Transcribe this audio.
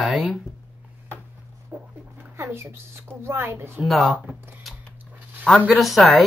How many subscribers you No. got? I'm gonna say.